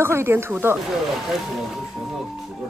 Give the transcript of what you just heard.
最后一点土豆。这个开始了，就全是土豆。